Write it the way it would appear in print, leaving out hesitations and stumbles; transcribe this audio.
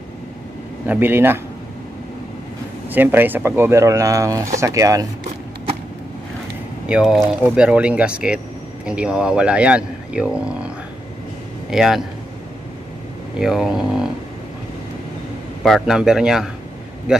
Nabili na. Siyempre sa pag-overhaul ng sasakyan, yung overhauling gasket hindi mawawala yan. Yung ayan, yung part number niya.